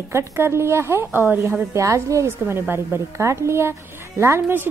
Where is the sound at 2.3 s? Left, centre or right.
Right.